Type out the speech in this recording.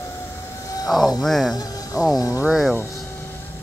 Oh man, on rails.